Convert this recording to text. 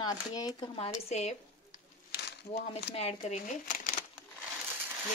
आती है एक हमारी सेव, वो हम इसमें ऐड करेंगे। ये।